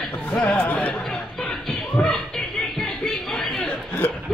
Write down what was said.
Fucking practice, it can't be minor.